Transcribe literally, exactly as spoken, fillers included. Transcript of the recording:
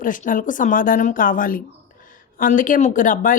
ప్రశ్నలకు సమాధానం కావాలి. అందుకే ముగ్గురు అబ్బాయిలు.